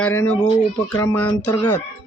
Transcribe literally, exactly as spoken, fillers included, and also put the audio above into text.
कार्यानुभव उपक्रमांतर्गत.